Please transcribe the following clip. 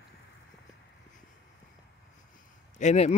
And it